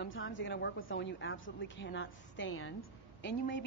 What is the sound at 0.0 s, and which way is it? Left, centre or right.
A woman's voice, centre.